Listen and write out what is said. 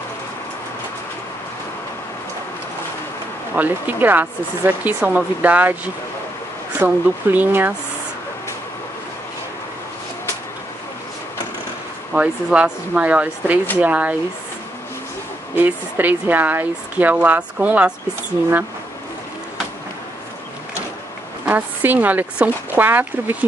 Olha que graça, esses aqui são novidade, são duplinhas. Ó, esses laços maiores, R$ 3. Esses R$ 3, que é o laço com o laço piscina. Assim, olha, que são 4 biquinhos.